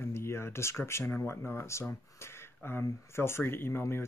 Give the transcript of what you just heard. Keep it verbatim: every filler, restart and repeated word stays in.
In the uh, description and whatnot. So um, feel free to email me with